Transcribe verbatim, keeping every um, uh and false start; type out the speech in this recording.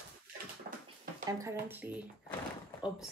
I'm currently obsessed.